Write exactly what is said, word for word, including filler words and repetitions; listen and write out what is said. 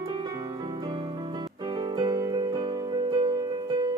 (no speech)